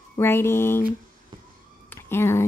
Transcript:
Writing and